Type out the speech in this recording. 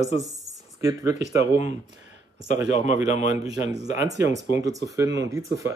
Es geht wirklich darum, das sage ich auch mal wieder in meinen Büchern, diese Anziehungspunkte zu finden und die zu